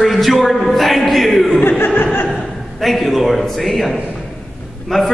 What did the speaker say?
Jordan, thank you. Thank you, Lord. See, my